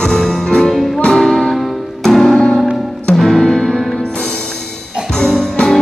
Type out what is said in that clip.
1, 2, 3.